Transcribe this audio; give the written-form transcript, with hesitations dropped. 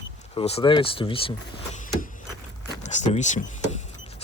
129, 108, 108.